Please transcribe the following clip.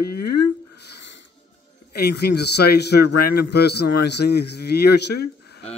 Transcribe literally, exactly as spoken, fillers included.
You? Anything to say to a random person I'm sending this video to?